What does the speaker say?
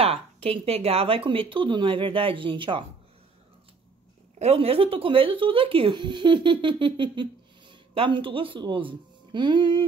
Quem pegar vai comer tudo, não é verdade, gente? Ó. Eu mesmo tô comendo tudo aqui. Tá muito gostoso.